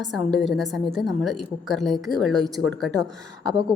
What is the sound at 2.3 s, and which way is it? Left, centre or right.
Speech, centre.